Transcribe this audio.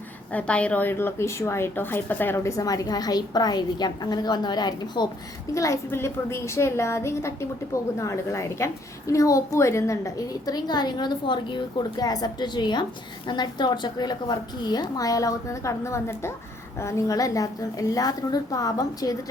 തൈറോയിഡിലൊക്കെ issue ആയിട്ടോ, hyper thyroidism ആയിരിക്കാം, hyper ആയിരിക്കാം, അങ്ങനെയൊക്കെ വന്നവരായിരിക്കും. ഹോപ്പ്, നിങ്ങൾക്ക് ലൈഫിൽ വലിയ പ്രതീക്ഷയില്ലാതെ ഇങ്ങനെ തട്ടിമുട്ടി പോകുന്ന ആളുകളായിരിക്കാം. ഇനി ഹോപ്പ് വരുന്നുണ്ട്. ഇനി ഇത്രയും കാര്യങ്ങളൊന്ന് ഫോർഗീവ് കൊടുക്കുക, ആക്സെപ്റ്റ് ചെയ്യുക, നന്നായിട്ട് ത്രോട്ട് ചക്രയിലൊക്കെ വർക്ക് ചെയ്യുക. മായാലോകത്ത് നിന്ന് കടന്നു വന്നിട്ട് നിങ്ങൾ എല്ലാത്തിനോടും പാപം ചെയ്തിട്ടുണ്ട്.